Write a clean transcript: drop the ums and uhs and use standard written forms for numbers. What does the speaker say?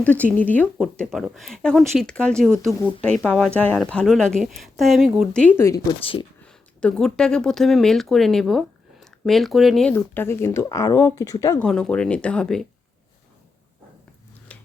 কিন্তু চিনি দিয়েও করতে পারো। এখন শীতকাল যেহেতু গুড়টাই পাওয়া যায় আর ভালো লাগে, তাই আমি গুড় দিয়েই তৈরি করছি। তো গুড়টাকে প্রথমে মেল্ট করে নেব। মেল্ট করে নিয়ে দুধটাকে কিন্তু আরও কিছুটা ঘন করে নিতে হবে।